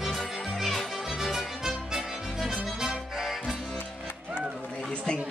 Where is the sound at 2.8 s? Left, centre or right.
Centre.